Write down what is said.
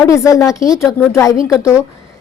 Diesel નાખી ટ્રકનું driving કરતો.